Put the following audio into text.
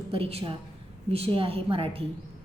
परीक्षा, विषय आहे मराठी.